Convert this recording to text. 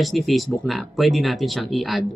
Ni Facebook na pwede natin siyang i-add.